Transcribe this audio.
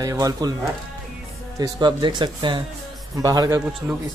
ये वर्लपूल में। तो इसको आप देख सकते हैं, बाहर का कुछ लुक।